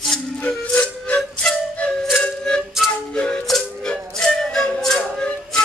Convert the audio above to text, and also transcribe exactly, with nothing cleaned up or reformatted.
(no speech)